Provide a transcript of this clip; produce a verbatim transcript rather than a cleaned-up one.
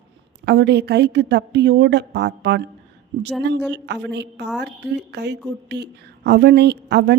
அவருடைய கைக்குத் தப்பியோடப் பார்ப்பான். ஜனங்கள் அவனைப் பார்த்துக் கைகொட்டி அவனை அவன்.